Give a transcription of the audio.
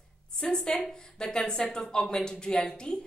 Since then, the concept of augmented reality